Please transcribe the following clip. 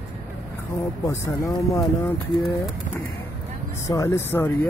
خب با سلام، ما الان توی ساحل ساریه.